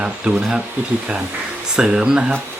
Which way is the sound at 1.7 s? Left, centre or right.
Centre.